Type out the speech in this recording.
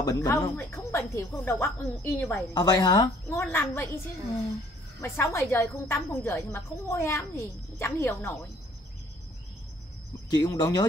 Bệnh không? Không bệnh thì không, đầu óc y như vậy này. À vậy hả? Ngon lành vậy chứ. Mà 6 ngày trời không tắm không rửa nhưng mà không hôi hám gì, chẳng hiểu nổi. Chị cũng đâu nhớ.